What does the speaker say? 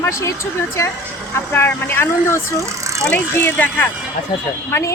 আমার সেই ছবি হচ্ছে আপনার মানে আনন্দ অশ্রু, কলেজ গিয়ে দেখা। আচ্ছা আচ্ছা। মানে।